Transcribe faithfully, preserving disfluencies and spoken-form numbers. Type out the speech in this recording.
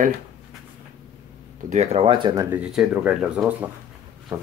Тут две кровати, одна для детей, другая для взрослых.